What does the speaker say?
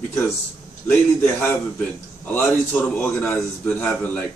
Because lately there haven't been. A lot of these tournament organizers been having like